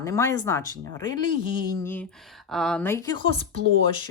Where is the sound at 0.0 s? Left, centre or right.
Centre.